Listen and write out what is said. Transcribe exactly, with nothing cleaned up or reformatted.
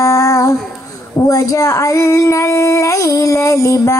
وجعلنا الليل لباسا.